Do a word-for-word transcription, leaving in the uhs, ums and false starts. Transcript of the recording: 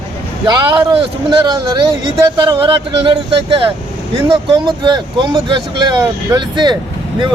ಯಾರು ಸುಮ್ಮನೆ ಇರಲ್ಲ ರೀ. ಇದೇ ಥರ ಹೋರಾಟಗಳು ನಡೀತೈತೆ. ಇನ್ನು ಕೋಮು ದ್ವೇ ಕೋಮು ದ್ವೇಷಗಳು ಬೆಳೆಸಿ ನೀವು.